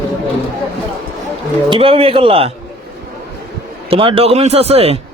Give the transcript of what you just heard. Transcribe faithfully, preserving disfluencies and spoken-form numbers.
কিভাবে বিয়ে করলা? তোমার ডকুমেন্টস আছে?